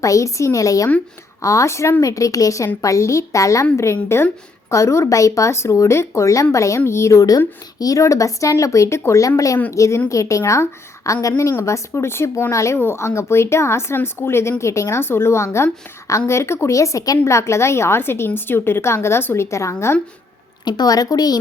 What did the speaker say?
பயிற்சி நிலையம், ஆஷ்ரம் மெட்ரிகுலேஷன் பள்ளி, தளம் 2, Karur bypass road, Kollampalayam, Erode. Erode bus ஸ்டாண்டில் போயிட்டு கொல்லம்பாளையம் எதுன்னு கேட்டிங்கன்னா, அங்கேருந்து நீங்கள் பஸ் பிடிச்சி போனாலே அங்கே போயிட்டு ஆசிரம் ஸ்கூல் எதுன்னு கேட்டிங்கன்னா சொல்லுவாங்க. அங்கே இருக்கக்கூடிய செகண்ட் பிளாக்கில் தான் ஆர்சிட்டி இன்ஸ்டியூட் இருக்குது. அங்கே தான் சொல்லித்தராங்க. இப்போ வரக்கூடிய.